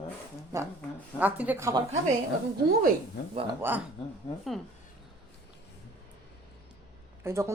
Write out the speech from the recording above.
রাত্রিরে খাবার খাবে, এখন ঘুমোবে বাবা। যখন।